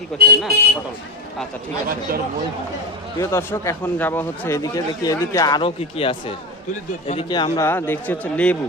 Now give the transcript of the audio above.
কি করছেন না পটল? আচ্ছা ঠিক আছে। প্রিয় দর্শক, এখন যাব হচ্ছে এদিকে, দেখি এদিকে আরো কি কি আছে। এদিকে আমরা দেখছি হচ্ছে লেবু।